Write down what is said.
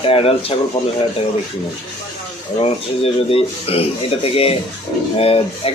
একটা অ্যাডাল্ট ছাগল 50,000 টাকা দিয়ে কিনে, এবং হচ্ছে যে যদি এটা থেকে এক